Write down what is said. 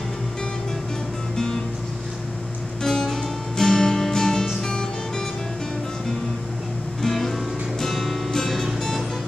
(no speech)